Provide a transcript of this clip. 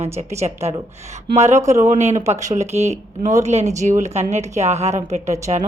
అని చెప్పి చెప్తాడు. మరొకరు నేను పక్షులకి, నోరు లేని జీవులకి అన్నిటికీ ఆహారం పెట్టొచ్చాను.